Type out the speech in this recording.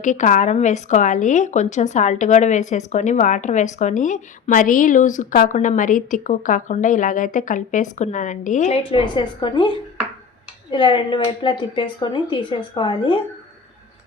కారం వేసుకోవాలి, కొంచెం సాల్ట్ కూడా వేసేసుకొని వాటర్ వేసుకొని మరీ లూజ్ కాకుండా మరీ తిక్కు కాకుండా ఇలాగైతే కలిపేసుకున్నానండి. ప్లేట్లు వేసేసుకొని ఇలా రెండు వైపులా తిప్పేసుకొని తీసేసుకోవాలి.